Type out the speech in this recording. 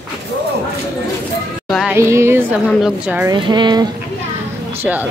Guys अब हम लोग जा रहे हैं, चलो।